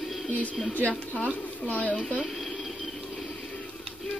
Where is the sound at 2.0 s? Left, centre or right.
Centre.